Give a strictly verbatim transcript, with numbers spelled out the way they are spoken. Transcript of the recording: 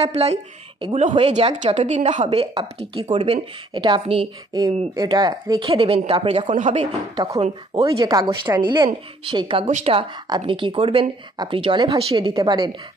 Apply. এগুলো হয়ে যাক, যতদিন না হবে আপনি কি করবেন, এটা আপনি এটা রেখে দেবেন। তারপরে যখন হবে তখন ওই যে কাগজটা নিলেন সেই কাগজটা আপনি কি করবেন, আপনি জলে ভাসিয়ে দিতে পারেন।